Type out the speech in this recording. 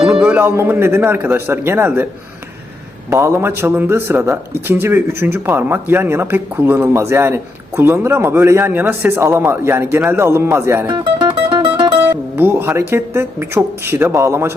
Bunu böyle almamın nedeni arkadaşlar, genelde bağlama çalındığı sırada ikinci ve üçüncü parmak yan yana pek kullanılmaz. Yani kullanılır ama böyle yan yana ses alama, yani genelde alınmaz yani. Bu hareket de birçok kişide bağlama